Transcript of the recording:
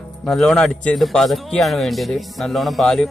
നല്ലോണം അടിച്ച് ഇത് പതക്കിയാണ് വേണ്ടത്. നല്ലോണം പാല്.